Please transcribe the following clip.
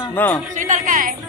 No. Sweater ka eh.